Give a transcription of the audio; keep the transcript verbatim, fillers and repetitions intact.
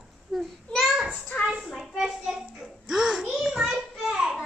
Now it's time for my first day of school. I need my bag.